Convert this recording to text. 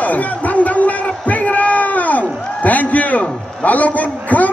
Tangtangna ripengrang. Thank you. Da·alo bon·kam.